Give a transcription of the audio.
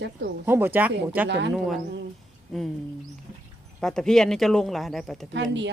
จักโต เฮาบ่จัก บ่จักจำนวน ปลาตะเพียนนี่จะลงหลายได้ปลาตะเพียน พันเดีย